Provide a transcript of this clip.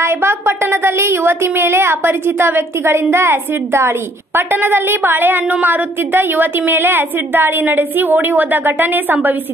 ರಾಯಬಾಗ್ ಪಟ್ಟಣದಲ್ಲಿ ಯುವತಿ ಮೇಲೆ ಅಪರಿಚಿತ ವ್ಯಕ್ತಿಗಳಿಂದ ಆಸಿಡ್ ದಾಳಿ. ಪಟ್ಟಣದಲ್ಲಿ ಬಾಳೆಹಣ್ಣು ಮಾರುತ್ತಿದ್ದ ಯುವತಿ ಮೇಲೆ ಆಸಿಡ್ ದಾಳಿ ನಡೆಸಿ ಓಡಿಹೋದ ಘಟನೆ ಸಂಭವಿಸಿದೆ.